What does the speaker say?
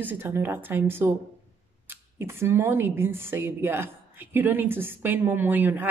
Use it another time. So it's money being saved. Yeah, you don't need to spend more money on